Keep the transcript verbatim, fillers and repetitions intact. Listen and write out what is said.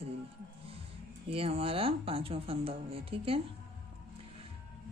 Three, ये हमारा पांचवा फंदा हो गया, ठीक है।